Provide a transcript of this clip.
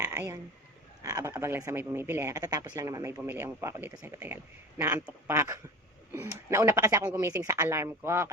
Ayun. Abang-abang lang sa may bumibili. Katatapos lang naman may bumili. Umupo ako dito sa tagal. Naantok pa ako. Nauna pa kasi akong gumising sa alarm ko.